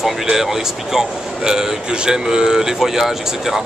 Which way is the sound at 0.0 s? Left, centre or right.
Centre.